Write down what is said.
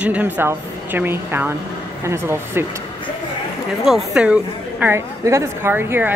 Himself, Jimmy Fallon, and his little suit. His little suit. All right, we got this card here.